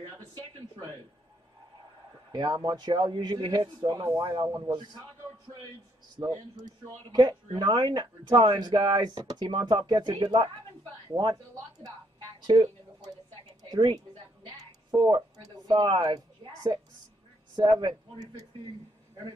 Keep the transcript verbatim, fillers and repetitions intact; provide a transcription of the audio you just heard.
We have a second trade. Yeah, Montreal usually hits. Don't know why that one was Chicago trades slow. Andrew Shaw to Okay, nine times, guys. Team on top gets it. Good luck. One, two, three, four, five, six, seven, twenty sixteen.